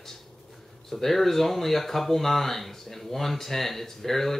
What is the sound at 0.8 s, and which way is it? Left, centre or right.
Speech, centre.